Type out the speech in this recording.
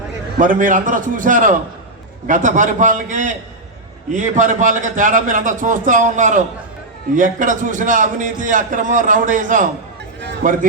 మరి మీరందరూ చూశారు, గత పరిపాలనకి ఈ పరిపాలనకి తేడా మీరు అందరూ చూస్తూ ఉన్నారు. ఎక్కడ చూసినా అవినీతి, అక్రమం, రౌడీజం. మరి.